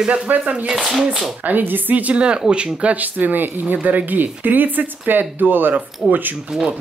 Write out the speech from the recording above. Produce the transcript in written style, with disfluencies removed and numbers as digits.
Ребят, в этом есть смысл. Они действительно очень качественные и недорогие. $35. Очень плотно.